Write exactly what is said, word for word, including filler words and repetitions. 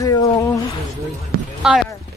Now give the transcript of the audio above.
아,